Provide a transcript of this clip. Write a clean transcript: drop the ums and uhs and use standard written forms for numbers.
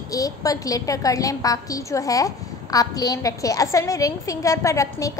एक पर ग्लिटर कर लें, बाकी जो है आप प्लेन रखें। असल में रिंग फिंगर पर रखने।